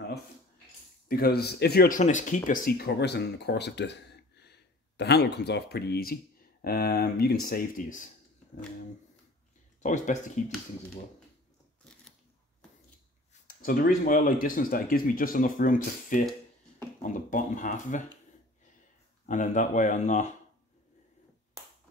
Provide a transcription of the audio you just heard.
Off. Because if you're trying to keep your seat covers, and of course if the handle comes off pretty easy, you can save these. It's always best to keep these things as well. So the reason why I like this one is that it gives me just enough room to fit on the bottom half of it. And then that way I'm not